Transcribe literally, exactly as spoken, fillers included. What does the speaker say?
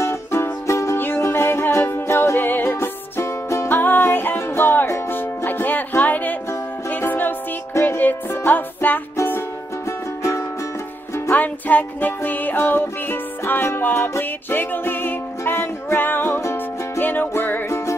You may have noticed I am large. I can't hide it. It's no secret, it's a fact. I'm technically obese, I'm wobbly, jiggly, and round. In a word,